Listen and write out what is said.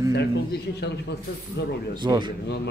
Sert olduğu için çalışması zor oluyor. Zor. Normal.